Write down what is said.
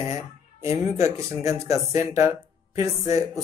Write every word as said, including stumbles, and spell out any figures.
हैं M you का किशनगंज का सेंटर फिर से।